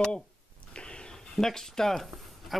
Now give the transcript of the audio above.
Next, I'm